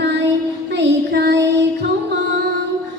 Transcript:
ให้ใครเขามอง